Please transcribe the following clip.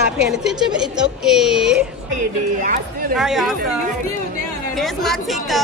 Not paying attention, but it's okay. All right, y'all. So here's my Tico.